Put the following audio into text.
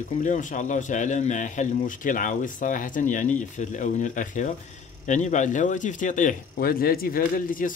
لكم اليوم ان شاء الله تعالى مع حل مشكل عويص صراحة، يعني في الآونة الأخيرة يعني بعض الهواتف تيطيح، وهذا الهاتف هذا اللي.